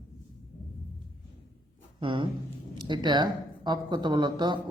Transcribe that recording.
এটা অফ কত বলতো?